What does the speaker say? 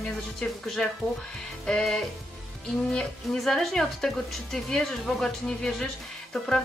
Jest życie w grzechu. I niezależnie od tego, czy ty wierzysz w Boga, czy nie wierzysz, to